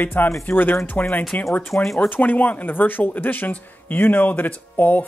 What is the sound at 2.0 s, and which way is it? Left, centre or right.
Speech, left.